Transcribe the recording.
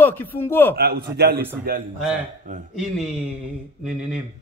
Kifunguo. Ah, usijali, usijali. Hii ni nini?